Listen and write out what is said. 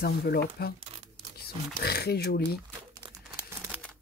Enveloppes qui sont très jolies.